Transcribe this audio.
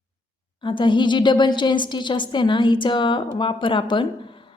आता ही जी double chain stitch असते ना, हिचा वापर आपण